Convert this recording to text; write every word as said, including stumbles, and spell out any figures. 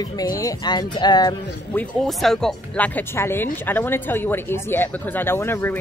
With me, and um, we've also got like a challenge. I don't want to tell you what it is yet because I don't want to ruin.